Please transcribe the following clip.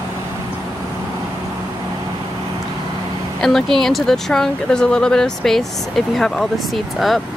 And looking into the trunk, there's a little bit of space if you have all the seats up.